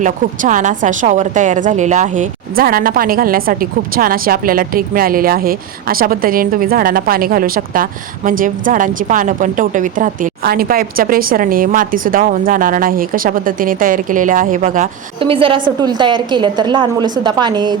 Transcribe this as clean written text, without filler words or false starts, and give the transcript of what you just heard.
खूप छान असा शॉवर तयार झालेला आहे. झाडांना पाणी घालण्यासाठी खूप छान अशी आपल्याला ट्रिक मिळालेली आहे. अशा पद्धतीने तुम्ही झाडांना पाणी घालू शकता, म्हणजे झाडांची पानं पण टवटवीत राहतील आणि पाईपच्या प्रेशरने मातीसुद्धा वाहून जाणार नाही. कशा पद्धतीने तयार केलेले आहे बघा. तुम्ही जर असं टूल तयार केलं तर लहान मुलं सुद्धा पाणी.